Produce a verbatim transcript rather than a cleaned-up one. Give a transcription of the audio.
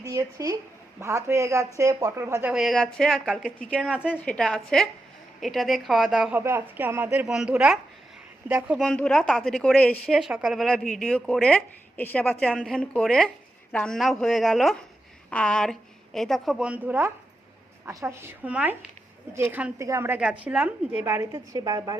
দিয়েছি, ভাত হয়ে গেছে, পটল ভাজা হয়ে গেছে, আর কালকে চিকেন আছে সেটা আছে, এটা দিয়ে খাওয়া দাওয়া হবে আজকে আমাদের বন্ধুরা। দেখো বন্ধুরা, তাড়াতাড়ি করে এসে সকালবেলা ভিডিও করে এসে আবার চান ধ্যান করে রান্নাও হয়ে গেল। আর এই দেখো বন্ধুরা, আসার সময় যেখান থেকে আমরা গেছিলাম যে বাড়িতে, সে বাড়ি।